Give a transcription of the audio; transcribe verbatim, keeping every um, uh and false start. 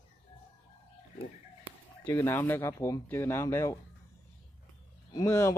เจอน้ำแล้วครับผมเจอน้ำแล้ว เมื่อ